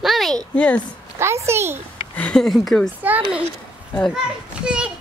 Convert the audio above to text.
Mommy. Yes. Go see. Go. Mommy. Okay. Go see.